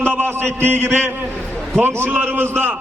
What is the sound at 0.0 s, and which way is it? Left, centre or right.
Speech, right.